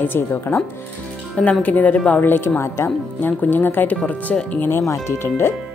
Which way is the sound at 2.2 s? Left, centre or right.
Left.